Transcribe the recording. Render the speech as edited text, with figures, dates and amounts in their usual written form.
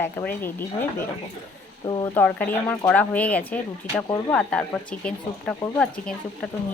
একেবারে রেডি হয়ে বেরোবো। তো তরকারি আমার করা হয়ে গেছে, রুটিটা করব আর তারপর চিকেন স্যুপটা করব। আর চিকেন স্যুপটা তো।